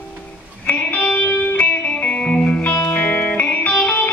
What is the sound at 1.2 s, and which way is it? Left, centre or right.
Music, left.